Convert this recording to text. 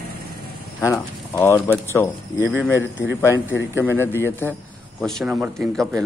है ना। और बच्चों ये भी मेरे 3.3 के मैंने दिए थे, क्वेश्चन नंबर 3 का पहला।